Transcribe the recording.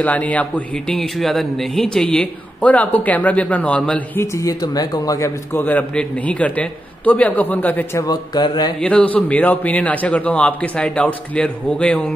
चलानी है, आपको हीटिंग इशू ज़्यादा नहीं चाहिए और आपको कैमरा भी अपना नॉर्मल ही चाहिए, तो मैं कहूँगा कि आप इसको अगर अपडेट नहीं करते हैं तो भी आपका फ़ोन काफ़ी अच्छा वर्क कर रहा है। ये था दोस्तों मेरा ओपिनियन, आशा करता हूँ आपके सारे डाउट्स क्लियर हो गए होंगे।